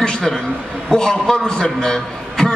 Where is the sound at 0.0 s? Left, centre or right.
Centre.